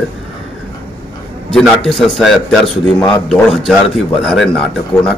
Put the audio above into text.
જે નાટ્ય સંસ્થાએ અત્યાર સુધીમાં 1500થી વધારે નાટકોના